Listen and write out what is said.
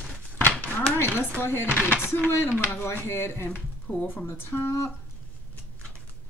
All right, let's go ahead and get to it. I'm going to go ahead and pull from the top.